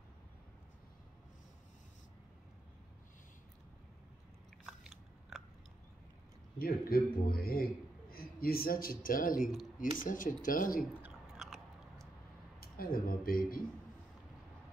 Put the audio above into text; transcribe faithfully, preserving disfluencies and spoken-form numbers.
You're a good boy, eh? You're such a darling. You're such a darling. Hello, my baby.